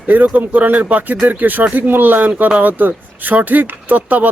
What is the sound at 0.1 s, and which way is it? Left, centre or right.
Speech, right.